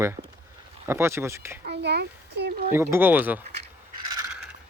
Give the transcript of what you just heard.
뭐야? 아빠가 집어줄게. 아니야, 집어. 이거 무거워서.